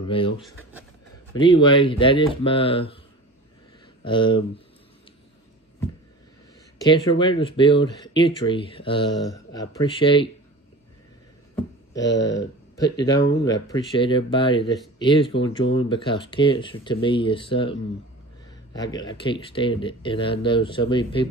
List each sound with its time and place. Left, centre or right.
0.0 s speech: centre
1.4 s speech: centre
4.0 s speech: centre
6.8 s speech: centre
12.1 s speech: centre